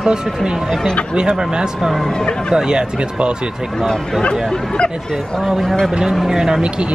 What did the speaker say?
Closer to me. I think we have our mask on. So, yeah, it's against policy to take them off, but yeah. It's good. Oh, we have our balloon here and our Mickey.